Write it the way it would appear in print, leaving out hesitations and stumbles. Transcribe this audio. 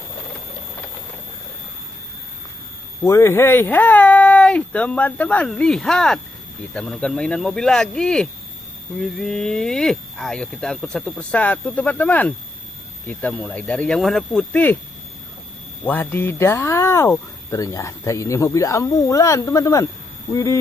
Wih, hey, hey, teman-teman, lihat. Kita menemukan mainan mobil lagi. Widih, ayo kita angkut satu persatu teman-teman. Kita mulai dari yang warna putih. Wadidaw, ternyata ini mobil ambulan teman-teman. Widih.